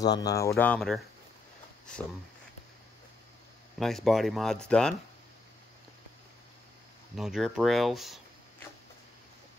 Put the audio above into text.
On the odometer. Some nice body mods done. No drip rails.